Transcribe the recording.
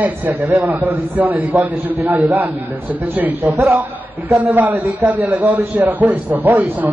Venezia, che aveva una tradizione di qualche centinaio d'anni, del Settecento, però il carnevale dei carri allegorici era questo, poi sono